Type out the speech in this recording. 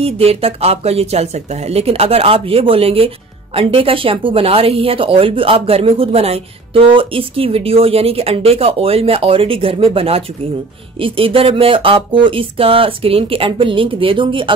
देर तक आपका ये चल सकता है। लेकिन अगर आप ये बोलेंगे अंडे का शैम्पू बना रही हैं तो ऑयल भी आप घर में खुद बनाएं, तो इसकी वीडियो यानी कि अंडे का ऑयल मैं ऑलरेडी घर में बना चुकी हूँ। इधर मैं आपको इसका स्क्रीन के एंड पर लिंक दे दूंगी।